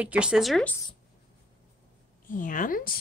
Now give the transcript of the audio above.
Take your scissors and